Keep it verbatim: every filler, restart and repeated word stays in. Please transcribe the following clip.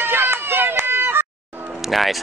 Nice.